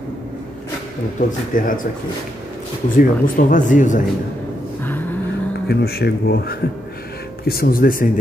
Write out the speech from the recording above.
Foram todos enterrados aqui. Inclusive, alguns estão vazios ainda. Porque não chegou. Porque são os descendentes.